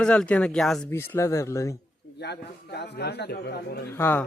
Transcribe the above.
झालं, त्यानं गॅस बीसला धरलं नाही. हा.